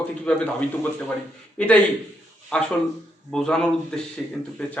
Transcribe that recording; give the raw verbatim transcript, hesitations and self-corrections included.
পথে কীভাবে ধাবিত করতে পারি, এটাই আসল বোঝানোর উদ্দেশ্যে কিন্তু পেঁচা।